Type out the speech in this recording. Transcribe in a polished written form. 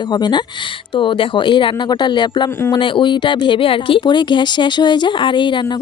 হবে না। তো দেখো এই রান্নাঘরটা লেপলাম, মানে ওইটা ভেবে আর কি, পরে গ্যাস শেষ হয়ে যায়। আর এই রান্না।